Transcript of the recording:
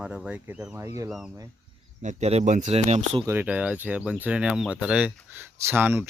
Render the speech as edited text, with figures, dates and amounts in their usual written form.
મારા ભાઈ ખેતરમાં આવી ગયેલા અમે ને અત્યારે બંસરીને આમ શું કરી રહ્યા છે? બંસરીને આમ અત્યારે છાન.